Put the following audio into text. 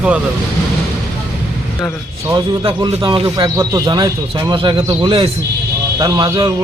খাওয়া যাবে। সহযোগিতা করলে তো আমাকে একবার তো জানাই তো, 6 মাস আগে তো বলে আইছি, তার মাঝে।